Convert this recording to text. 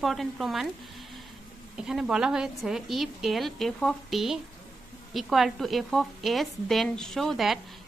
Important প্রমাণ। এখানে বলা হয়েছে, if L f of t equal to f of s, then show that.